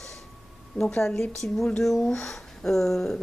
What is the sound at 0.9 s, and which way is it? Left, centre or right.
Speech, centre.